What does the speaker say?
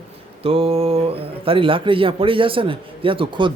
તો તારી લાકડી જ્યાં પડી જશે ને ત્યાં તું ખોદ.